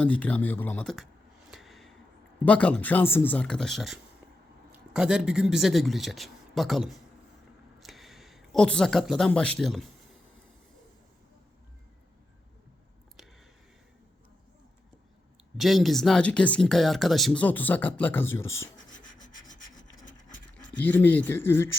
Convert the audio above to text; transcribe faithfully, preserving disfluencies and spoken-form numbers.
İkramiye bulamadık. Bakalım şansımız arkadaşlar. Kader bir gün bize de gülecek. Bakalım. otuza katladan başlayalım. Cengiz Naci Keskinkaya arkadaşımızı otuza katla kazıyoruz. yirmi yedi, üç,